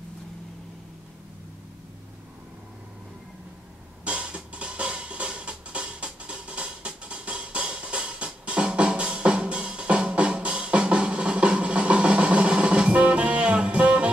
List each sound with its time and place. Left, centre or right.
4.0 s music: right